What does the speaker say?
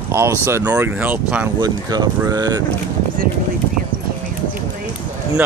All of a sudden, Oregon Health Plan wouldn't cover it. Is it a really fancy, fancy place? No.